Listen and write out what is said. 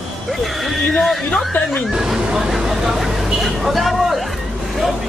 You know, you don't tell me. Oga, what? No be.